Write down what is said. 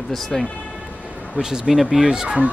This thing, which has been abused from